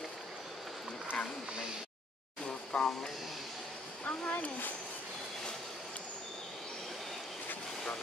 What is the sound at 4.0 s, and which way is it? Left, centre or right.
Speech, left.